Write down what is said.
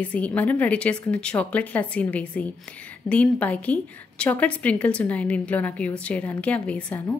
మనం రెడీ చేసుకున్న చాక్లెట్ లస్సీని వేసి దీనిపైకి చాక్లెట్ స్ప్రింకిల్స్ ఉన్నాయండి ఇంట్లో నాకు యూజ్ చేయడానికి, అవి వేసాను.